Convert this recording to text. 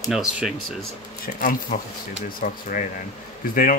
No, it's Shinx's. I'm fucking stupid. It's Luxray then. Because they don't.